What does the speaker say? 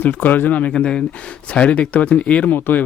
Select করার জন্য আমি এখান থেকে সাইডে দেখতে পাচ্ছেন এর মতো।